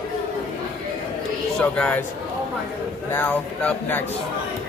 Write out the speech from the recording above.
So guys, now up next.